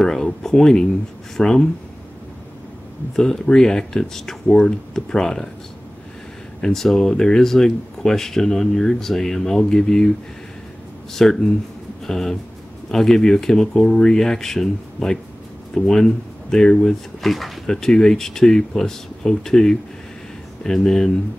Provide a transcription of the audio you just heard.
Arrow pointing from the reactants toward the products. And so there is a question on your exam. I'll give you a chemical reaction like the one there with a 2H2 plus O2, and then